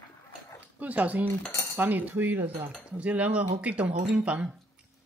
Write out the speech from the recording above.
不小心把你推了是吧？頭先兩個好激動，好興奮。